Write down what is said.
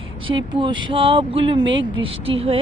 সেই সবগুলো মেঘ বৃষ্টি হয়ে।